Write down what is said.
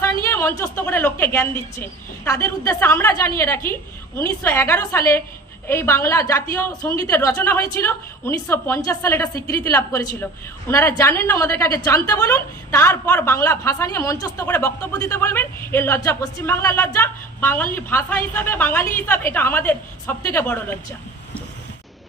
নিয়ে মঞ্চস্থ করে লোককে জ্ঞান দিচ্ছে। তাদের উদ্দেশ্যে আমরা জানিয়ে রাখি, 1911 সালে এই বাংলা জাতীয় সঙ্গীতের রচনা হয়েছিল, 1950 সালে এটা স্বীকৃতি লাভ করেছিল। ওনারা জানেন না, ওনাদেরকে আগে জানতে বলুন, তারপর বাংলা ভাষা নিয়ে মঞ্চস্থ করে বক্তব্য দিতে বলবেন। এর লজ্জা পশ্চিমবাংলার লজ্জা, বাঙালি ভাষা হিসাবে, বাঙালি হিসাবে এটা আমাদের সবথেকে বড় লজ্জা।